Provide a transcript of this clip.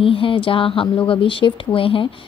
है जहाँ हम लोग अभी शिफ्ट हुए हैं।